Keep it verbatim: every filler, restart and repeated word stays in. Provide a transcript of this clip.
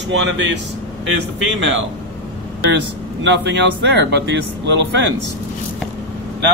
One of these is the female. There's nothing else there but these little fins.